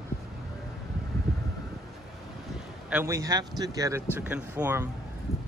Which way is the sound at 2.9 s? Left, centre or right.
Centre.